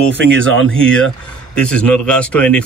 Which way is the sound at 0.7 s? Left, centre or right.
Centre.